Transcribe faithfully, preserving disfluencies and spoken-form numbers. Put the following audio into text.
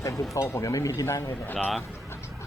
เต็มทุกโต๊ะผมยังไม่มีที่นั่งเลยเนี่ย เหรอ